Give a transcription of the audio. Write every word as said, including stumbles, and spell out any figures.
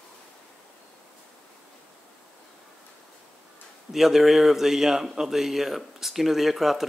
The other area of the, um, of the uh, skin of the aircraft that